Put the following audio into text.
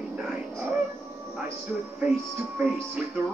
Night, I stood face to face with the